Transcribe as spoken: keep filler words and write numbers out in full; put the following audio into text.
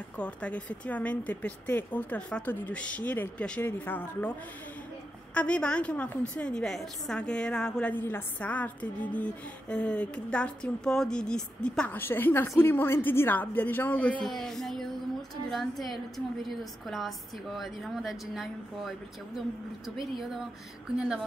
Accorta che effettivamente per te, oltre al fatto di riuscire, il piacere di farlo, aveva anche una funzione diversa, che era quella di rilassarti, di, di eh, darti un po' di, di, di pace in alcuni Sì. momenti di rabbia, diciamo così. Eh, mi ha aiutato molto durante l'ultimo periodo scolastico, diciamo da gennaio in poi, perché ho avuto un brutto periodo, quindi andavo